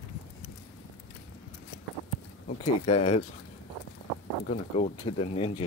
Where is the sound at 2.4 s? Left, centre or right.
Centre.